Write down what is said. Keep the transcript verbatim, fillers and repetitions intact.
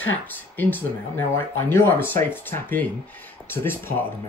Tapped into the mount. Now I, I knew I was safe to tap in to this part of the mount.